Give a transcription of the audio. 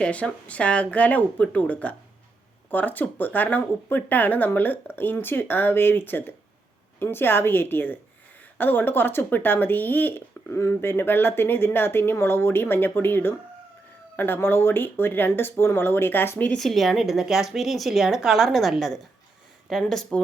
ശേഷം ശകല ഉപ്പിട്ട് കൊടുക്കുക. കുറച്ച് ഉപ്പ്, കാരണം ഉപ്പിട്ടാണ് നമ്മൾ ഇഞ്ചി വേവിച്ചത്, ഇഞ്ചി ആവി കയറ്റിയത്. അതുകൊണ്ട് കുറച്ച് ഉപ്പിട്ടാൽ മതി. ഈ പിന്നെ വെള്ളത്തിന് ഇതിനകത്ത് ഇനി മുളക് പൊടി മഞ്ഞൾപ്പൊടി ഇടും. കണ്ടോ, മുളക് പൊടി ഒരു 2 സ്പൂൺ മുളക് പൊടി, കാശ്മീരി ചില്ലിയാണ് ഇടുന്നത്. കാശ്മീരി ചില്ലിയാണ് കളറിന് നല്ലത്. 2 സ്പൂൺ.